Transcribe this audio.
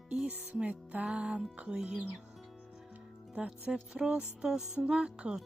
І сметанкою. Та це просто смакота.